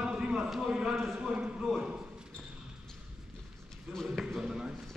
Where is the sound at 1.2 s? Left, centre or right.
Right.